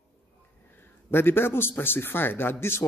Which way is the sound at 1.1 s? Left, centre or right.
Left.